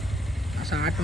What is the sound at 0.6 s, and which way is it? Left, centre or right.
Speech, centre.